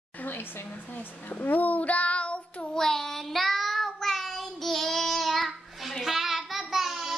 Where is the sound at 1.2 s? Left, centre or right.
Left.